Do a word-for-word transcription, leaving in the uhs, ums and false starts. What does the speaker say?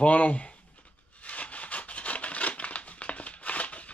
Vinyl.